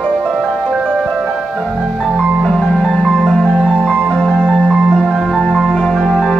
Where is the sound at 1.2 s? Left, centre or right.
Centre.